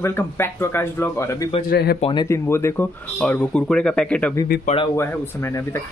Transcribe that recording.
Welcome back to Akash blog. और अभी बज रहे हैं 2:45, वो देखो, और वो कुरकुरे का पैकेट अभी भी पड़ा हुआ है, उसे मैंने अभी तक।